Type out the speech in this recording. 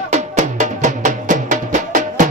(no speech)